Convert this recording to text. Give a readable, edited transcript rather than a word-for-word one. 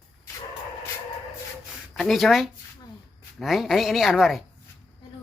อันนี้ใช่ไหม ไม่ ไหน อันนี้อ่านว่าอะไร ไม่รู้.